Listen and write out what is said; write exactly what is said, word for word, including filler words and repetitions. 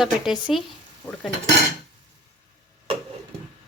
పెట్టేసి ఉడకనిద్దాం.